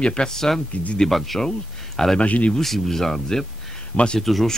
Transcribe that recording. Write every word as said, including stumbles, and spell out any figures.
Il n'y a personne qui dit des bonnes choses. Alors imaginez-vous si vous en dites. Moi, c'est toujours